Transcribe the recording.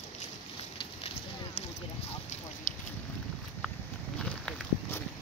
So maybe we'll get a house party and get good.